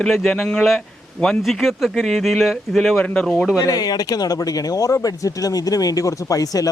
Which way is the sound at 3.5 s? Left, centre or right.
Left.